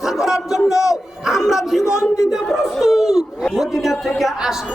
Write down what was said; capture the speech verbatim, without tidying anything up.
করার জন্য আমরা জীবন দিতে প্রস্তুত। মদিনা থেকে আস।